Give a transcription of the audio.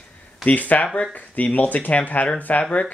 The fabric, the multicam pattern fabric,